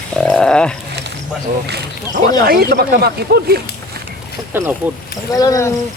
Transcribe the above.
Ah. Ay, tabak-tabak ipod. Pagtanaw pod. Tanggalan ng.